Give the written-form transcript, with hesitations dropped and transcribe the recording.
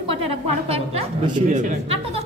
কয়টা রাখবো? আরো কয়েকটা, 8টা।